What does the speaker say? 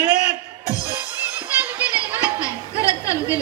चालू केलेलं माहित नाही, खरंच चालू केलं.